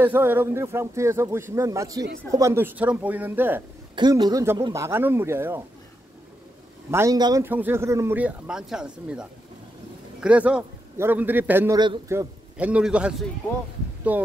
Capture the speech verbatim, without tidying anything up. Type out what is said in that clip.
그래서 여러분들이 프랑크푸르트에서 보시면 마치 호반도시처럼 보이는데 그 물은 전부 막아놓은 물이에요. 마인강은 평소에 흐르는 물이 많지 않습니다. 그래서 여러분들이 뱃노래도, 저 뱃놀이도 할 수 있고 또.